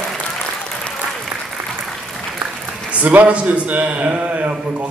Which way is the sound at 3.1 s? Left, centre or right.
Right.